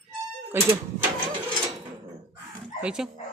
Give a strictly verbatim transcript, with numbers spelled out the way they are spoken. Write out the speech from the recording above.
കഴിച്ചോ, കഴിച്ചോ.